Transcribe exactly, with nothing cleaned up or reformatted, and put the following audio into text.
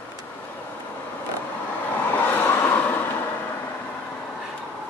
(no speech)